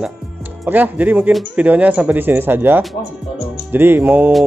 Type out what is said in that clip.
Oke, jadi mungkin videonya sampai di sini saja. Jadi mau